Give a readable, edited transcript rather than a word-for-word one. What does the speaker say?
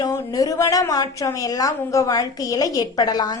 நிறுவன மாற்றம் எல்லாம் உங்க வாழ்க்கையில ஏற்படலாம்.